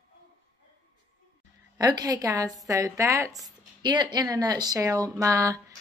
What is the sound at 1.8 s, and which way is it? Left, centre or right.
A woman's voice, centre.